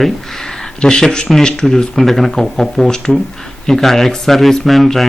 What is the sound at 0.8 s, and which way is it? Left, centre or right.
A man's voice, centre.